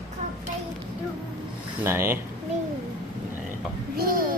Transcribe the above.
ขอไปดู ไหน นี่ ไหน นี่